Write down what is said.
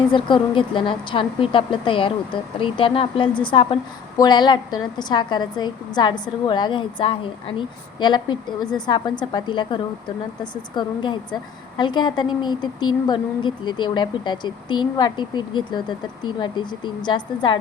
जर करून घेतलं ना, छान पीठ आपलं तयार होतं. तर इथे ना आपल्याला जसं आपण पोळ्या लाटतो ना तशा आकाराचा एक जाडसर गोळा घ्यायचा आहे आणि याला पीठ जसं आपण चपातीला करत होतो ना तसंच करून घ्यायचं. हलक्या हाताने मी इथे 3 बनवून घेतले एवढ्या पिठाचे. 3 वाटी पीठ घेतलं होतं तर 3 वाटीचे 3, जास्त जाड.